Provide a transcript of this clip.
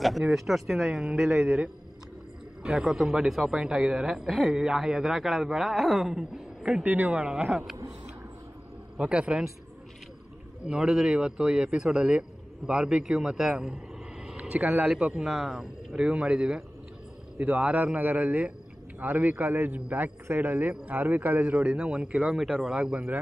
ನೀವು ಎಷ್ಟು ವರ್ಷದಿಂದ ಈ ಅಂಗಡಿಲೇ ಇದ್ದೀರಿ? ಯಾಕೋ ತುಂಬ ಡಿಸಪಾಯಿಂಟ್ ಆಗಿದ್ದಾರೆ. ಎದುರಾಕೊಳ್ಳೋದು ಬೇಡ, ಕಂಟಿನ್ಯೂ ಮಾಡೋಣ. ಓಕೆ ಫ್ರೆಂಡ್ಸ್, ನೋಡಿದ್ರಿ ಇವತ್ತು ಈ ಎಪಿಸೋಡಲ್ಲಿ ಬಾರ್ಬಿಕ್ಯೂ ಮತ್ತು ಚಿಕನ್ ಲಾಲಿಪಾಪ್ನ ರಿವ್ಯೂ ಮಾಡಿದ್ದೀವಿ. ಇದು RR ನಗರಲ್ಲಿ RV college back ಸೈಡಲ್ಲಿ RV college ರೋಡಿಂದ 1 ಕಿಲೋಮೀಟರ್ ಒಳಗೆ ಬಂದರೆ.